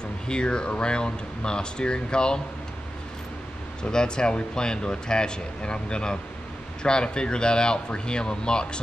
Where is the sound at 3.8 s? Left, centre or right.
Left.